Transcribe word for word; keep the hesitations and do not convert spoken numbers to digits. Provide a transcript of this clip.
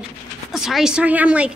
Sorry, sorry, I'm like.